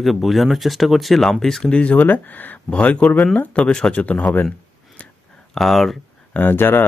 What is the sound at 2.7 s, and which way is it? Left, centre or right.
Speech, left.